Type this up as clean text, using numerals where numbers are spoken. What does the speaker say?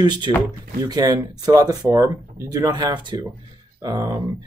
Choose to, you can fill out the form. You do not have to.